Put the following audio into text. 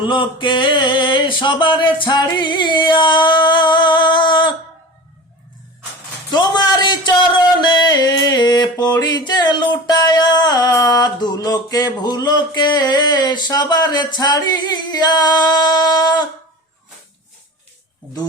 লোকে সবারে ছাড়িয়া, তোমারই চরণে পড়ি যে লুটায়া, দুলোকে ভুলোকে সবারে ছাড়িয়া।